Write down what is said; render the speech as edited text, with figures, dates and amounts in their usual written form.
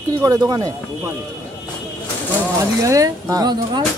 বিক্রি করে দোকানে? হ্যাঁ।